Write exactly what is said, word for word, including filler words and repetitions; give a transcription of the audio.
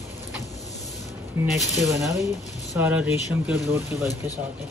Net पे बना हुआ ये सारा रेशम के और लोट के वर्क के साथ है।